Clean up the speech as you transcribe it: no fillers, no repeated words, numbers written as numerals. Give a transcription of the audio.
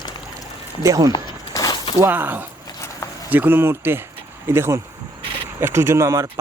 দেখুন, ওয়াও, যে কোনো মুহূর্তে এই দেখুন, একটুর জন্য আমার।